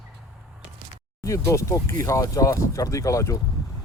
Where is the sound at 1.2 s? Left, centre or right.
Left.